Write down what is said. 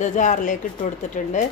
ജാറിലേക്ക് ഇട്ട് കൊടുത്തിട്ടുണ്ട്.